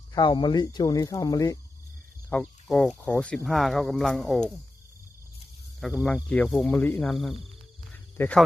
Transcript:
ข้าวมะลิช่วงนี้ข้าวมะลิ เขาก็ขอ15เขากำลังออก เขากำลังเกี่ยวพวกมะลินั้นครับ แต่ข้าว